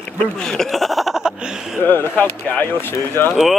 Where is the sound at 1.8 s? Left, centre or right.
Left.